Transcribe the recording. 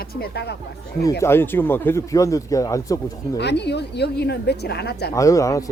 아침에 따갖고 왔어요. 근데 아니 지금 막 계속 비 왔는데 어떻게 안 썩고 좋네. 아니 여기는 며칠 안 왔잖아. 아, 여기 안 왔어.